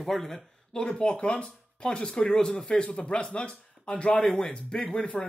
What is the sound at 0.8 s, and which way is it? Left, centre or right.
Speech, left.